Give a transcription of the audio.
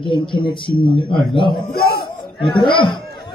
In kɛnɛ ti min. Allahu akbar. Haidara.